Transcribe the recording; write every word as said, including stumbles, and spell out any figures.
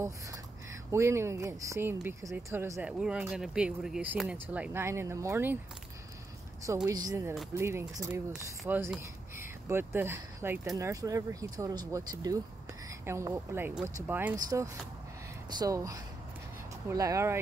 We didn't even get seen because they told us that we weren't gonna be able to get seen until like nine in the morning. So we just ended up leaving because the baby was fuzzy. But the like the nurse, whatever, he told us what to do and what like what to buy and stuff. So we're like, all right.